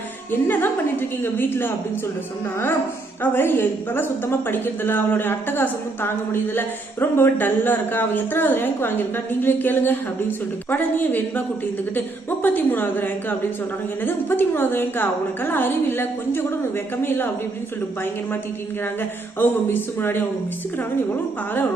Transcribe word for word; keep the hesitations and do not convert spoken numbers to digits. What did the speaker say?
என்னதான் பண்ணிட்டு இருக்கீங்க வீட்டுல அப்படின்னு சொல்லிட்டு சொன்னா, அவ இப்பெல்லாம் சுத்தமா படிக்கிறது இல்ல, அவளுடைய அட்டகாசமும் தாங்க முடியுதுல, ரொம்ப டல்லா இருக்கா, அவ எத்தனாவது ரேங்க் வாங்கியிருக்கா நீங்களே கேளுங்க அப்படின்னு சொல்லிட்டு உடனே வெண்பா குட்டி இருந்துகிட்டு முப்பத்தி மூணாவது ரேங்க் அப்படின்னு சொல்றாங்க. என்னது முப்பத்தி மூணாவது ரேங்கா, உனக்கெல்லாம் அறிவு இல்ல, கொஞ்சம் கூட உனக்கு வெக்கமே இல்ல அப்படி இப்படின்னு சொல்லிட்டு பயங்கரமா திட்டிங்கிறாங்க. அவங்க மிஸ் முன்னாடி அவங்க மிஸ்ஸுக்குறாங்கன்னு எவ்வளவு பாரு.